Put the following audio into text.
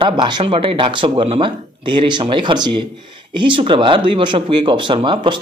भाषणबाटै ढाकछोप गर्नमा धेरै समय खर्चिए। यही शुक्रबार 2 वर्ष पुगेको अवसरमा।